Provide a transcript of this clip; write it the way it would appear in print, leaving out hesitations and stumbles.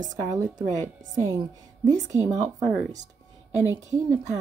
Scarlet thread, saying, "This came out first." And it came to pass.